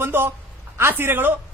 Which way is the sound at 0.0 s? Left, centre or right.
Right.